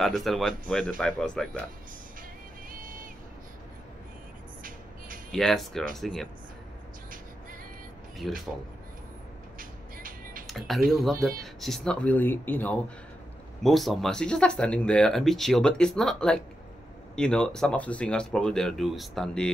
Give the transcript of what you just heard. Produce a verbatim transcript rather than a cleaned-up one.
Understand why, why the title is like that. Yes, girl, sing it. Beautiful. And I really love that she's not really, you know, move so much. She's just like standing there and be chill. But it's not like, you know, some of the singers probably they do standing.